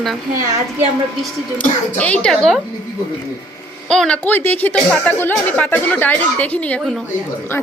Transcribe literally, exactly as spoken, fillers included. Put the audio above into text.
না। হ্যাঁ, আজকে আমরা বৃষ্টির জন্য। এইটা গো। কি করবে তুমি? ও না, কই দেখি তো পাতাগুলো, আমি পাতাগুলো ডাইরেক্ট দেখিনি এখনো। এই ঘরে।